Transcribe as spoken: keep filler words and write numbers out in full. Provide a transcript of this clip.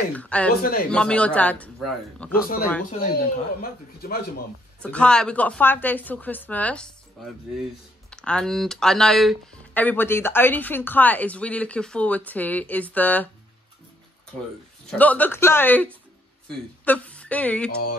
Um, What's her name? Mummy or dad? Ryan. What's her name? What's her name then, Kai? Oh, imagine, could you imagine, Mum? So Kai, we got five days till Christmas. Five days. And I know everybody, the only thing Kai is really looking forward to is the... Clothes. Not the clothes. Food. The food. Oh.